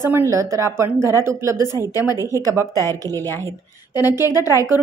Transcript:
असं म्हणलं तर आपण घरात उपलब्ध साहित्यामध्ये हे कबाब तयार केलेले आहेत. तर नक्की एकदा ट्राय करून.